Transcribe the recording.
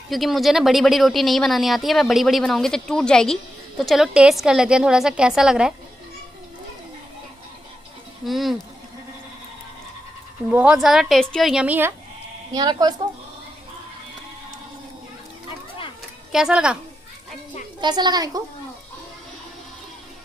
क्योंकि मुझे ना बड़ी बड़ी रोटी नहीं बनानी आती है, मैं बड़ी बड़ी बनाऊंगी तो टूट जाएगी। तो चलो टेस्ट कर लेते हैं थोड़ा सा, कैसा लग रहा है। बहुत ज़्यादा टेस्टी और यमी है। यहाँ रखो इसको। अच्छा। कैसा लगा? अच्छा। कैसा लगा निको?